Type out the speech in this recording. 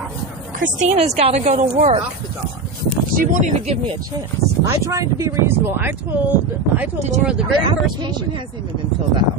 Christina's got to go to work. She won't even give me a chance. I tried to be reasonable. I told Laura the very first application hasn't even been filled out.